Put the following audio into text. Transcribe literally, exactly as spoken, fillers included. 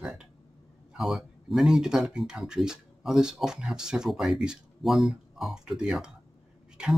However, in many developing countries, mothers often have several babies, one after the other. If you cannot